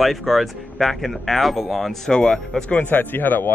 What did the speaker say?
Lifeguards back in Avalon. So let's go inside, see how that water.